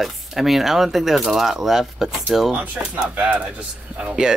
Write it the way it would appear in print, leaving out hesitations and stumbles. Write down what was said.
I mean, I don't think there's a lot left, but still. I'm sure it's not bad. I don't. Yeah,